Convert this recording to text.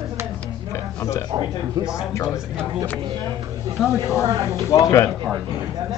Okay, I'm tapped. Draw. It's not a card. Go ahead.